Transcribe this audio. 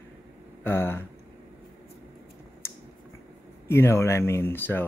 You know what I mean. So.